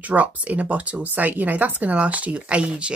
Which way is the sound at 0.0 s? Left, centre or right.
Right.